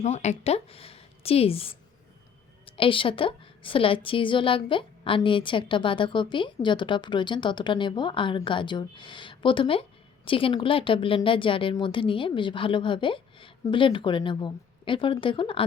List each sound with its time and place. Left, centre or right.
0.0 s a woman's voice: left